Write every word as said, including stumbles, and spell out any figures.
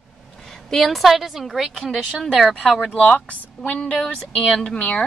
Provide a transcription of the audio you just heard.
The inside is in great condition. There are powered locks, windows, and mirrors.